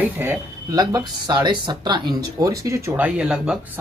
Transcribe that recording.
Height है लगभग 17.5 inch और इसकी जो चौड़ाई है लगभग।